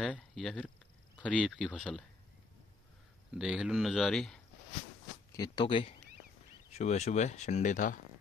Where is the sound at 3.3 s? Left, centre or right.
Centre.